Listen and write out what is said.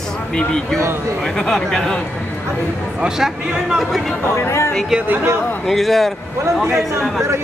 May video. Ganon. O siya. Okay na yan. Thank you, thank you. Thank you, sir. Okay, salamat.